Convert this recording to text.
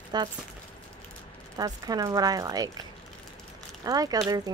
That's kind of what I like. I like other things.